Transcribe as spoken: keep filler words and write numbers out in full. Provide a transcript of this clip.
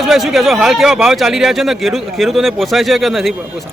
ભાઈ, શું કહેશો, હાલ કેવા ભાવ ચાલી રહ્યા છે અને ખેડૂત ખેડૂતોને પોસાય છે કે નથી પોસાય?